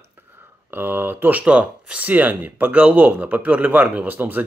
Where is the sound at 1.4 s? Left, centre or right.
Centre.